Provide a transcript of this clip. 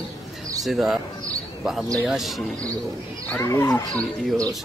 Sida bacadlayaashii iyo carwooyinkii iyo.